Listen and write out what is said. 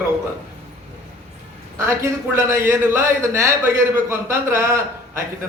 ಅವರು. ಹಾಕಿದ ಕೂಡಲೇ ಏನಿಲ್ಲ, ಇದು ನ್ಯಾಯ ಬಗೆಹರಿಬೇಕು ಅಂತಂದ್ರ ಆಕಿದ.